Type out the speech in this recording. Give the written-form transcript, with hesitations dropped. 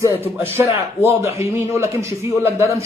تبقى الشارع واضح يمين يقول لك امشي فيه، يقول لك ده.